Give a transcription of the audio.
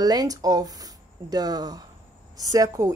Length of the circle.